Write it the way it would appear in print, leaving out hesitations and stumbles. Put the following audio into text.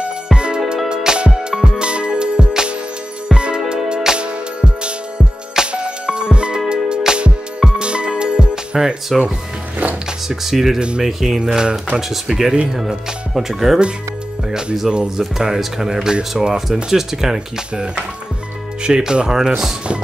All right, so succeeded in making a bunch of spaghetti and a bunch of garbage. I got these little zip ties kind of every so often just to kind of keep the shape of the harness.